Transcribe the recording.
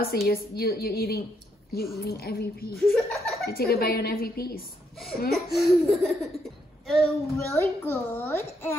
So you're eating every piece. You take a bite on every piece. It's really good.